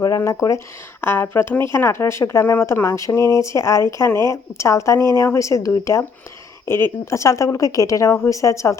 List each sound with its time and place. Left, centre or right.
0.2 s speech: left
1.0 s speech: left
6.7 s speech: left